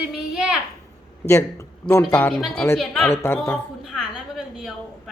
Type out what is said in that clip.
จะมีแยก แยกโน่นตาล มันจะ อะไร เขียนว่า อะไรตาลตาล ขุนหารแล้วมันก็เลี้ยวไป